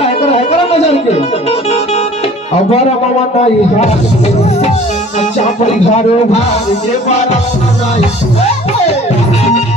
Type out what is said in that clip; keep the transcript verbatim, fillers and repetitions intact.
एकरा एकरा नजर के अबर मामा नहीं हार के चापड़ी घरो भार के बारा नहीं।